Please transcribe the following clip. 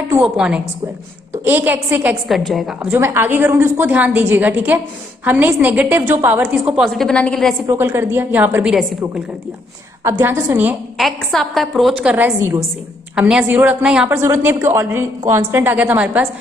2 upon x square. तो एक x एक एक्स कट जाएगा। अब जो मैं आगे करूंगी उसको ध्यान दीजिएगा, ठीक है। हमने इस नेगेटिव जो पावर थी इसको पॉजिटिव बनाने के लिए रेसिप्रोकल कर दिया, यहां पर भी रेसिप्रोकल कर दिया। अब ध्यान से सुनिए, एक्स आपका अप्रोच कर रहा है जीरो से, हमने यहाँ जीरो रखना है, यहाँ पर जरूरत नहीं है क्योंकि ऑलरेडी कांस्टेंट आ गया था हमारे पास।